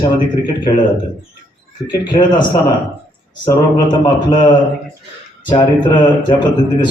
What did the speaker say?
देशामध्ये क्रिकेट खेळलं जातं. क्रिकेट खेळत असताना सर्वप्रथम आपलं चारित्र्य ज्या पद्धतीने.